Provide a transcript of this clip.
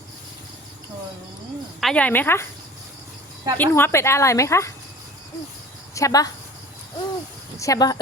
อร่อยไหมคะ กินหัวเป็ดอร่อยไหมคะ แซ่บปะ แซ่บปะ?